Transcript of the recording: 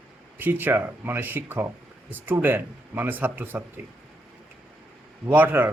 Teacher মানে শিক্ষক, student মানে ছাত্রছাত্রী। ওয়াটার।